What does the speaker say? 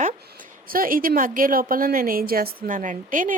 so ఇది మగ్గే లోపల నేను ఏం చేస్తున్నానంటే, నేను